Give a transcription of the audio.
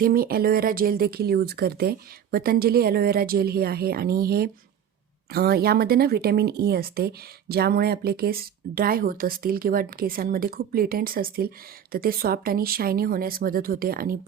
हे मी aloe vera gel देखील use करते. पतंजली aloe vera gel हे आहे आणि हे यामध्ये ना व्हिटॅमिन ई असते, ज्यामुळे आपले केस ड्राय होत असतील किंवा केसांमध्ये खूप प्लिटेंट्स असतील तर ते सॉफ्ट आणि शायनी होण्यास मदत होते आणि.